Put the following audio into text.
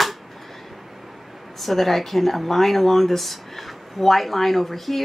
so that I can align along this white line over here.